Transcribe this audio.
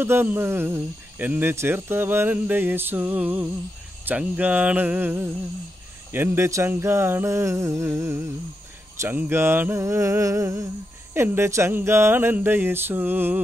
തന്ന് എന്നെ ചേർത്തവൻ എന്റെ യേശു. ചങ്കാണ് എന്റെ ചങ്കാണ്, ചങ്കാണ് എന്റെ ചങ്കാണ് എന്റെ യേശു.